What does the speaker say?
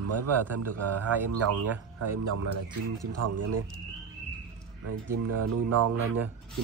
Mới về thêm được hai em nhồng nha. Hai em nhồng này là chim chim thần nha anh em. Đây, chim nuôi non lên nha. Chim.